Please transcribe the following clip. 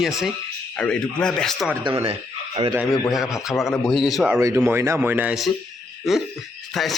আছে আৰু এইটো পূৰা ব্যস্ত তেতিয়া মানে। আৰু এটা আমি বঢ়িয়াকৈ ভাত খাবৰ কাৰণে বহি গৈছোঁ। আৰু এইটো মইনা, মইনা আহিছে। তাই।